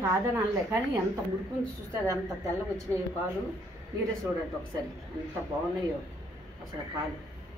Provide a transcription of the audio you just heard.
కాదని అనలే, కానీ ఎంత మురుపు చూస్తే ఎంత తెల్లగా వచ్చినాయో కాలు. మీరే చూడండి ఒకసారి ఎంత బాగున్నాయో అసలు కాలు.